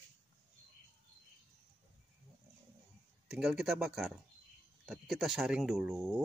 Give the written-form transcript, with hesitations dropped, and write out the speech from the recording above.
Tinggal kita bakar, tapi kita saring dulu.